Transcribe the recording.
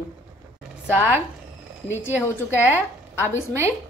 साग नीचे हो चुका है। अब इसमें